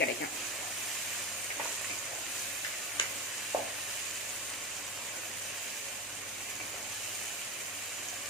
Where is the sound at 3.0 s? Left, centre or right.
Left.